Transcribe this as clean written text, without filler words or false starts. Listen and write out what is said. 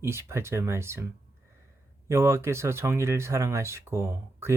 28절 말씀. 여호와께서 정의를 사랑하시고 그의